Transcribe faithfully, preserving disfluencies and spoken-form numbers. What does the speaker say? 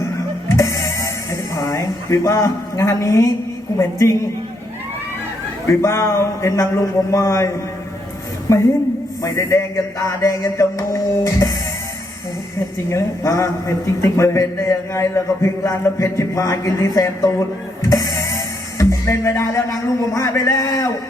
ไอ้ชิบหาย พี่บ้า งานนี้กูเหม็นจริง พี่บ้าเห็นนางลุงผมไหม ไม่เห็น ไม่ได้แดงยันตาแดงยันจมูก โอ้โหเผ็ดจริงนะ ฮะ เผ็ดจริงๆเลย มันเป็นได้ยังไงแล้วก็พริกร้านน้ำเพชรที่พากินที่แสบตูด เล่นไม่ได้แล้วนางลุงผมหายไปแล้ว